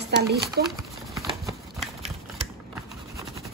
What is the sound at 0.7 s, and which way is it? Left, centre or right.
Horse, centre.